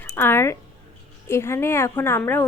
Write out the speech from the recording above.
আর এখানে এখন আমরা।